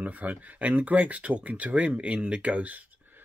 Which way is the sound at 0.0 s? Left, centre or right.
Right.